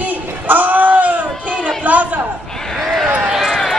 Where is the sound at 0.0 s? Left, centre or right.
Right.